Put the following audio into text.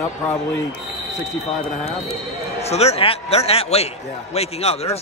Up probably 65 and a half. So they're at weight. Yeah. Waking up. They're